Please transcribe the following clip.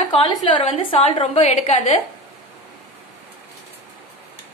Cauliflower வந்து salt ரொம்ப எடுக்காது.